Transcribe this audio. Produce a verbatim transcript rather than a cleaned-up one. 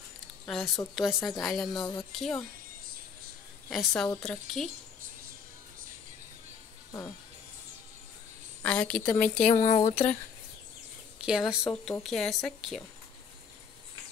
Ela soltou essa galha nova aqui, ó. Essa outra aqui. Ó. Aí aqui também tem uma outra que ela soltou, que é essa aqui, ó.